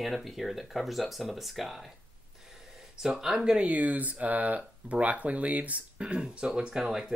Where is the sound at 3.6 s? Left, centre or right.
Right.